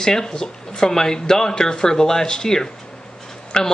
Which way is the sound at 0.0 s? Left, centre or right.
Centre.